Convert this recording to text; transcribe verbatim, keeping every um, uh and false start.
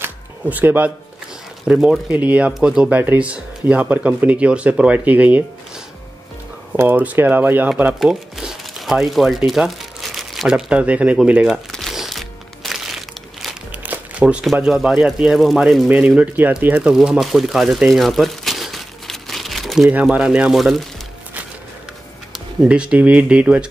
उसके बाद रिमोट के लिए आपको दो बैटरीज यहाँ पर कंपनी की ओर से प्रोवाइड की गई हैं। और उसके अलावा यहाँ पर आपको हाई क्वालिटी का अडप्टर देखने को मिलेगा। और उसके बाद जो बारी आती है वो हमारे मेन यूनिट की आती है, तो वो हम आपको दिखा देते हैं। यहाँ पर ये है हमारा नया model dish T V D two H.